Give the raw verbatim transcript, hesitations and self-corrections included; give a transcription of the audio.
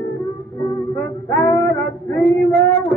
So tired of dreaming.